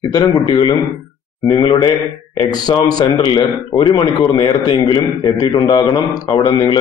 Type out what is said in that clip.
ഇത്തരം കുട്ടികളും നിങ്ങളുടെ എക്സാം സെന്ററിൽ ഒരു മണിക്കൂർ നേരത്തെയെങ്കിലും എത്തിയിട്ടുണ്ടാകണം. അവിടെ നിങ്ങൾ